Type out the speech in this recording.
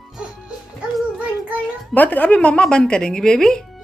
बंद करो। बस अभी मम्मा बंद करेंगी बेबी।